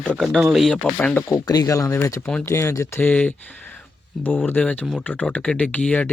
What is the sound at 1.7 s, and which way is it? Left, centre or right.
Speech, left.